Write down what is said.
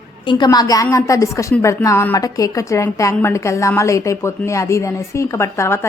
ఇంకా మా గ్యాంగ్ అంతా డిస్కషన్ పెడుతున్నాం అనమాట, కేక్ కట్ చేయడానికి ట్యాంక్ బండ్కి వెళ్దామా, లేట్ అయిపోతుంది అది ఇది అనేసి. ఇంకా బట్ తర్వాత.